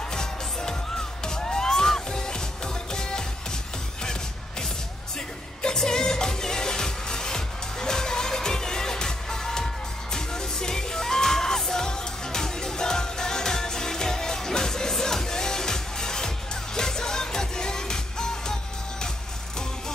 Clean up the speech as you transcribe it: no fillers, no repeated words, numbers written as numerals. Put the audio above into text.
지금 끝이 없는 너라는 길을 두 걸음씩 뛰어가서 있는 건 안아줄게. 멈출 수 없는 계절 가득.